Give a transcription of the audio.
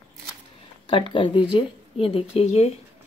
Cut कर दीजिए। ये देखिए, ये।